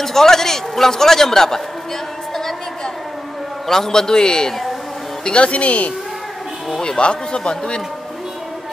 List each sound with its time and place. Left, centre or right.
0.0 s a man's voice: centre
3.6 s a man's voice: centre
5.2 s speech: left
7.0 s a man's voice: left